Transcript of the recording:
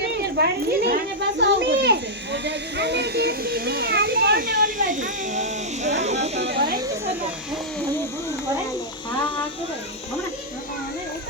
હા, કરે. હમણાં.